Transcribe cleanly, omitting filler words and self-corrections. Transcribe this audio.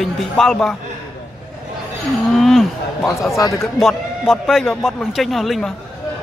ពីបាល់បាទ បាល់ស្អាតស្អាតទៅ គឺបត់បត់ពេកបាទ បត់ឡើងចេញមកលីងបាទ។